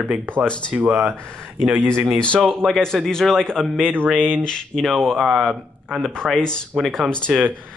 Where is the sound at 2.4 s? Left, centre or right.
Centre.